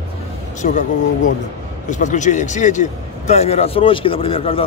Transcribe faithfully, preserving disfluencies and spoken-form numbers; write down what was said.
Все как угодно. То есть подключение к сети, таймер отсрочки, например, когда